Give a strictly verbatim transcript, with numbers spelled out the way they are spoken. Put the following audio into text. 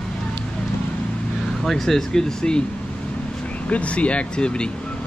Like I said, it's good to see, good to see activity.